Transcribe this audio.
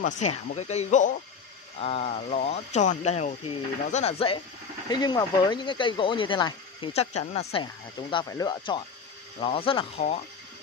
Mà xẻ một cái cây gỗ nó tròn đều thì nó rất là dễ. Thế nhưng mà với những cái cây gỗ như thế này thì chắc chắn là xẻ chúng ta phải lựa chọn nó rất là khó.